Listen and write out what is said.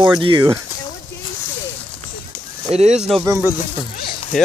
You. And what day is today? It is November the 1st. Yeah.